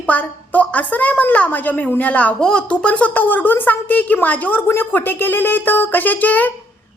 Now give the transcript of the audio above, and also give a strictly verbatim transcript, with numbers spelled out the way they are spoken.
पार. तो असं नाही म्हणला माझ्या मेहुण्याला, हो तू पण स्वतः ओरडून सांगते की माझ्यावर गुन्हे खोटे केलेले आहेत. कशाचे?